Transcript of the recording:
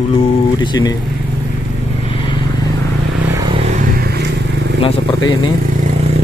Dulu di sini. Nah, seperti ini.